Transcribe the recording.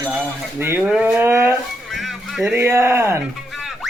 Riu, Riyan.